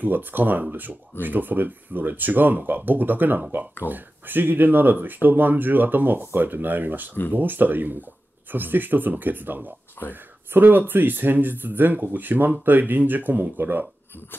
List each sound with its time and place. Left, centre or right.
0.0 s speech: right
10.0 s speech: left
10.5 s speech: right